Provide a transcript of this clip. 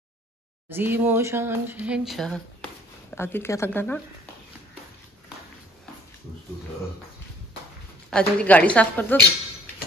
अज़ीम शान शहंशाह, आगे क्या था गाना? आज मेरी गाड़ी साफ कर दो।